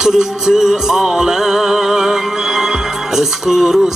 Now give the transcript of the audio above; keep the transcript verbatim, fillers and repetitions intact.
Turibdi olam rizqu.